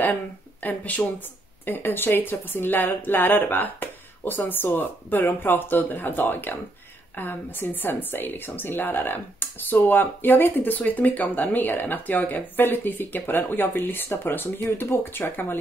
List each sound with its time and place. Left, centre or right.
0.6 s a woman's voice: left